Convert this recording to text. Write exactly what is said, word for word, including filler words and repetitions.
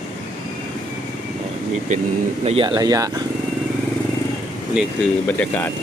มีเป็นระยะระยะ นี่คือบรรยากาศ